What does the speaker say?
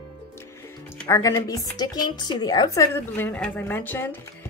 Are going to be sticking to the outside of the balloon, as I mentioned.